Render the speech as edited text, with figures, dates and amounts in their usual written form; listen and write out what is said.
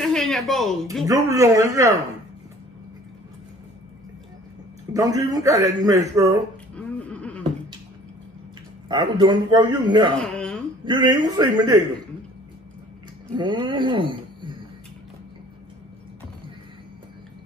In that bowl. You was doing down. Don't you even got that mess, girl. I was doing it before you now. You didn't even see me, did you? Mm-hmm.